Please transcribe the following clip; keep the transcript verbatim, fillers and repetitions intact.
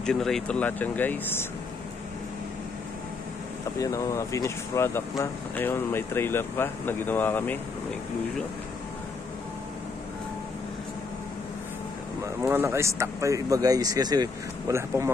Generator lahat yan guys. Tapos yan ang mga finished product na. Ayun, may trailer pa na ginawa kami, may inclusion. Mga naka-stock pa yung iba guys kasi wala pang